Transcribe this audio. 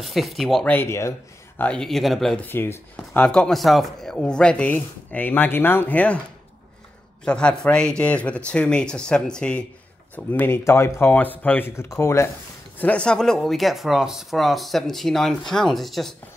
50 watt radio, you're going to blow the fuse. I've got myself already a MagniMount here, which I've had for ages, with a 2 meter 70 sort of mini dipole, I suppose you could call it. So let's have a look what we get for our £79. It's just